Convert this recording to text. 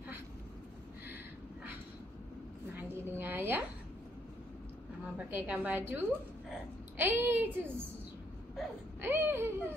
Mandi dengan ayah. Mama pakaikan baju. Eh.